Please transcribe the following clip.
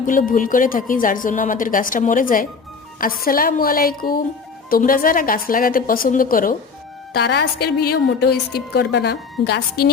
গুলো ভুল করে থাকি, যার জন্য আমাদের গাছটা মরে যায়। আসসালামু আলাইকুম। তোমরা যারা গাছ লাগাতে পছন্দ করো তারা আজকের ভিডিও মোটেও স্কিপ করবে না। গাছ কিনে।